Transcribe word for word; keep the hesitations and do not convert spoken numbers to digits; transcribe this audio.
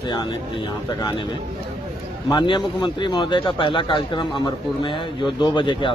से आने यहाँ तक आने में। माननीय मुख्यमंत्री महोदय का पहला कार्यक्रम अमरपुर में है, जो दो बजे के।